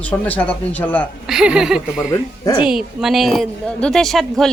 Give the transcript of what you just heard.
স্বর্ণের স্বাদ আপনি ইনশাল্লাহ গ্রহণ করতে পারবেন। হ্যাঁ? জি, মানে দুধের স্বাদ ঘোলে।